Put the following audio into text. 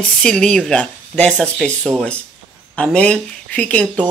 Se livra dessas pessoas. Amém? Fiquem todos.